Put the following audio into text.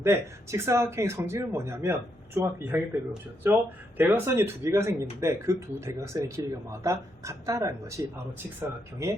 직사각형의 성질은 뭐냐면 중학교 2학년 때 배우셨죠? 대각선이 두 개가 생기는데 그 두 대각선의 길이가 뭐다? 같다라는 것이 바로 직사각형의